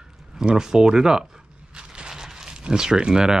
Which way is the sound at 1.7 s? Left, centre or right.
Right.